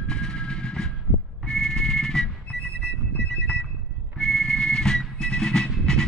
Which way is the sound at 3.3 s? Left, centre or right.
Left.